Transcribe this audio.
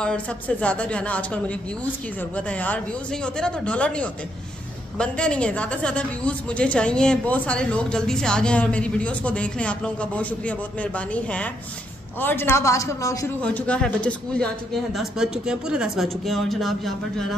और सबसे ज़्यादा जो है ना आजकल मुझे व्यूज़ की ज़रूरत है यार। व्यूज़ नहीं होते ना तो डॉलर नहीं होते, बनते नहीं है। ज़्यादा से ज़्यादा व्यूज़ मुझे चाहिए। बहुत सारे लोग जल्दी से आ जाएँ और मेरी वीडियोस को देख लें। आप लोगों का बहुत शुक्रिया, बहुत मेहरबानी है। और जनाब आज का व्लॉग शुरू हो चुका है, बच्चे स्कूल जा चुके हैं, 10 बज चुके हैं, पूरे 10 बज चुके हैं। और जनाब यहाँ पर जो है ना।